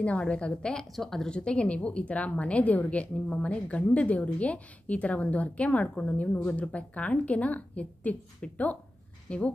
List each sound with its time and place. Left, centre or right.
0.0 s a woman's voice: left
0.9 s a woman's voice: centre
1.3 s a woman's voice: left